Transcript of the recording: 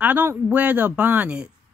I don't wear the bonnet.